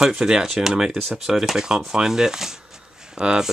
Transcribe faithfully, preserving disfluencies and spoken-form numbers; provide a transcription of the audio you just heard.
Hopefully they actually animate this episode if they can't find it. Uh, but